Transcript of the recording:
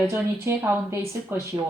여전히 죄 가운데 있을 것이요.